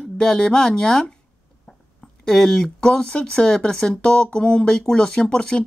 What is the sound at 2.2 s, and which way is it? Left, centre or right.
Speech, centre.